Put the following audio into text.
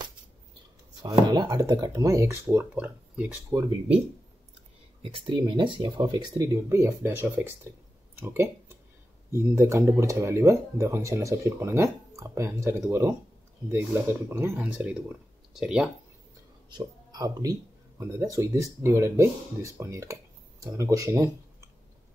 So அதனால் அடுத்த கட்டமாக x4 போகிறேன். x4 will be x3 minus f of x3 divide by f dash of x3. Okay, இந்த கண்டுபிடிச்ச வேல்யூவை இந்த ஃபங்க்ஷனில் சப்ஸ்டியூட் பண்ணுங்கள். அப்போ ஆன்சர் இது வரும். இந்த இதில் சப்ஸ்டியூட் பண்ணுங்கள், ஆன்சர் இது வரும். சரியா? ஸோ அப்படி வந்ததை, so this divided by this பண்ணியிருக்கேன். அதான கொஷினு.